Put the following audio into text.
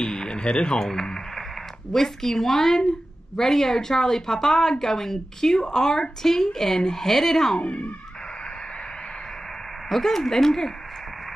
And headed home. Whiskey 1, Radio Charlie Papa going QRT and headed home. Okay, they don't care.